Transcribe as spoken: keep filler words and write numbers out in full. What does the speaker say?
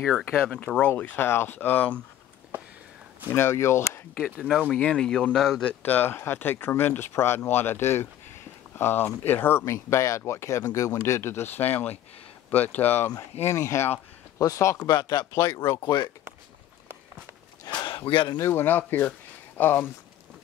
Here at Kevin Taroli's house. Um, you know, you'll get to know me any, you'll know that uh, I take tremendous pride in what I do. Um, it hurt me bad what Kevin Goodwin did to this family. But um, anyhow, let's talk about that plate real quick. We got a new one up here. Um,